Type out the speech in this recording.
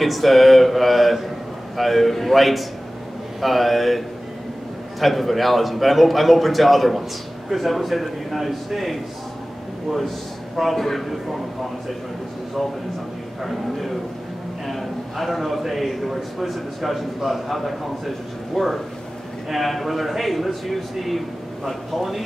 It's the right type of analogy, but I'm open to other ones. Because I would say that the United States was probably a new form of colonization, or this resulted in something entirely new. And I don't know if there were explicit discussions about how that colonization should work, and whether, hey, let's use the Polynesian.